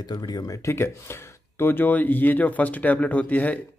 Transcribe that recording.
तो वीडियो में, ठीक है। तो जो ये जो फर्स्ट टैबलेट होती है।